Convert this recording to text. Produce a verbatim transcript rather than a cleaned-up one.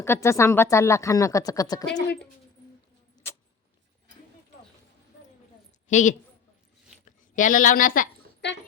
कच्चा सांबा चालला खाणं, कच्च कच्च कच्च. हे घे, याला लावून असा.